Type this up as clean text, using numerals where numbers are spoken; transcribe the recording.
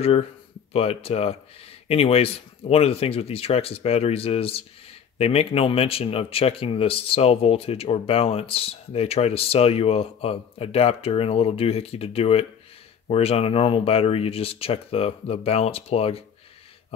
But anyways, one of the things with these Traxxas batteries is they make no mention of checking the cell voltage or balance. They try to sell you a adapter and a little doohickey to do it, whereas on a normal battery, you just check the balance plug.